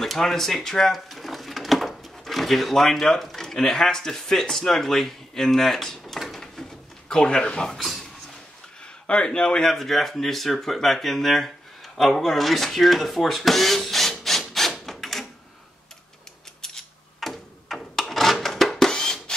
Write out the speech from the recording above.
The condensate trap, get it lined up, and it has to fit snugly in that cold header box. All right, now we have the draft inducer put back in there. We're going to resecure the four screws.